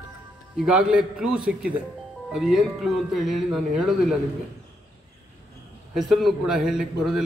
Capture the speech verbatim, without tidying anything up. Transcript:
ಈಗಾಗಲೇ ಕ್ಲೂ ಸಿಕ್ಕಿದೆ. ಅದು ಏನು ಕ್ಲೂ ಅಂತ ಹೇಳಿ ನಾನು ಹೇಳೋದಿಲ್ಲ ನಿಮಗೆ, ಹೆಸರನ್ನು ಕೂಡ ಹೇಳಲಿಕ್ಕೆ ಬರೋದಿಲ್ಲ.